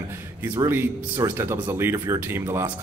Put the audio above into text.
He's really sort of stepped up as a leader for your team the last